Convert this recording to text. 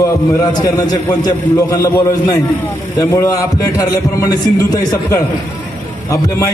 राजकारणाच्या कोणत्या लोकांना बोलायचं नाही, त्यामुळं आपल्या ठरल्याप्रमाणे सिंधुताई सपकाळ आपल्या.